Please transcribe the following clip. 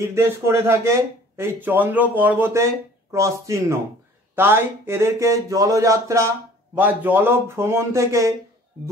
নির্দেশ করে থাকে এই চন্দ্র পর্বতে ক্রস চিহ্ন। তাই এদেরকে জলযাত্রা বা জলভ্রমণ থেকে।